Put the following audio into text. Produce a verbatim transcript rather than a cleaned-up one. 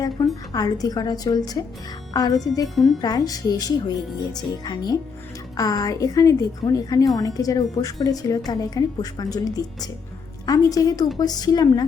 এখন আরতি করা চলছে। আরতি দেখুন প্রায় শেষই হয়ে গিয়েছে এখানে। আর এখানে দেখুন, এখানে অনেকে যারা উপোস করেছিল তারা এখানে পুষ্পাঞ্জলি দিচ্ছে। আমি যেহেতু উপোস ছিলাম না।